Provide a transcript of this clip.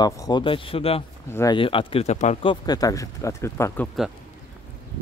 Входа сюда. Сзади открыта парковка, также открыта парковка.